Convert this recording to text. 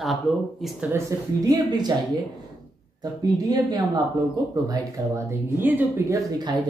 आप लोग इस तरह से PDF भी चाहिए तो PDF भी हम आप लोगों को प्रोवाइड करवा देंगे। ये जो PDF दिखाई दे